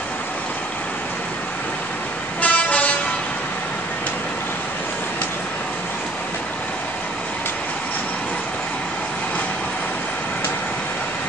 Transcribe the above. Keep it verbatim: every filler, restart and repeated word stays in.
(no speech)